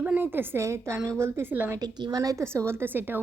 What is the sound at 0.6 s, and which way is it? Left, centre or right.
Speech, right.